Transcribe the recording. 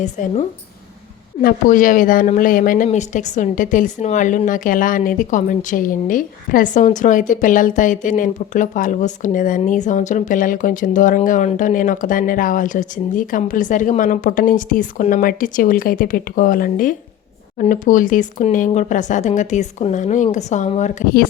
చేశాను. నా పూజా విధానంలో ఏమైనా మిస్టేక్స్ ఉంటే తెలిసిన వాళ్ళు నాకు ఎలా అనేది కామెంట్ చేయండి. ప్రతి సంవత్సరం అయితే పిల్లలతో అయితే నేను పుట్టలో పాలు పోసుకునేదాన్ని. ఈ సంవత్సరం పిల్లలు కొంచెం దూరంగా ఉండటం నేను ఒకదాన్నే రావాల్సి వచ్చింది. కంపల్సరిగా మనం పుట్ట నుంచి తీసుకున్న మట్టి చెవులకైతే పెట్టుకోవాలండి. కొన్ని పూలు తీసుకుని నేను కూడా ప్రసాదంగా తీసుకున్నాను. ఇంకా సోమవారం ఈ